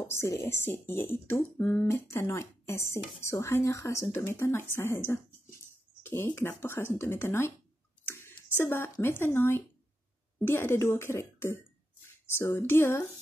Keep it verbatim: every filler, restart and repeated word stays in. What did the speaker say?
Carboxylic acid, iaitu methanoic acid. So, hanya khas untuk methanoic sahaja. Okay, kenapa khas untuk methanoic? Sebab methanoic dia ada dua karakter. So, dia